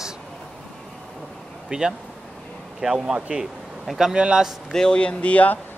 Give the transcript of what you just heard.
¿Pillan? Queda uno aquí. En cambio, en las de hoy en día,